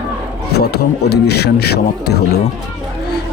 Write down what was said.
প্রথম অধিবেশন সমাপ্তি হলো।